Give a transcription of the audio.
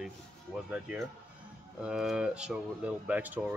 It was that year. So a little backstory.